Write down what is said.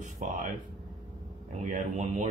5, and we add one more.